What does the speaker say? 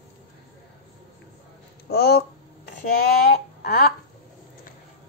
Ok. Ah.